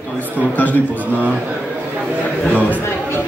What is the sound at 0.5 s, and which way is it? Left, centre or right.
Speech, left.